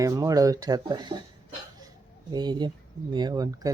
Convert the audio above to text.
મોડા ઉઠ્યા હતા. એ જો મેં હવન કરી.